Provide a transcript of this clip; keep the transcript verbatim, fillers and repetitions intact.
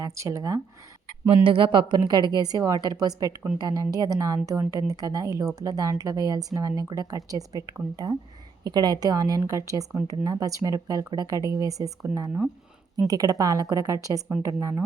యాక్చువల్గా. ముందుగా పప్పును కడిగేసి వాటర్ పోసి పెట్టుకుంటానండి. అది నానుతూ ఉంటుంది కదా, ఈ లోపల దాంట్లో వేయాల్సినవన్నీ కూడా కట్ చేసి పెట్టుకుంటా. ఇక్కడైతే ఆనియన్ కట్ చేసుకుంటున్నా, పచ్చిమిరపకాయలు కూడా కడిగి వేసేసుకున్నాను. ఇంక ఇక్కడ పాలకూర కట్ చేసుకుంటున్నాను.